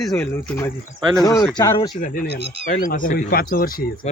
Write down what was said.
होईल नव्हती माझी. पहिल्यांदा जवळ 4 वर्ष झाले ना याला. पहिल्यांदा आता 5 वर्ष आहे याचं.